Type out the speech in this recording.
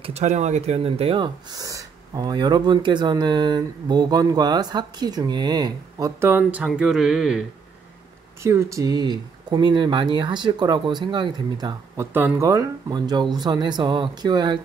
이렇게 촬영하게 되었는데요. 여러분께서는 모건과 사키 중에 어떤 장교를 키울지 고민을 많이 하실 거라고 생각이 됩니다. 어떤 걸 먼저 우선해서 키워야